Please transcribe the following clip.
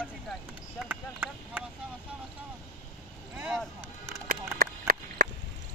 चल चल चल। शाबाश शाबाश शाबाश शाबाश।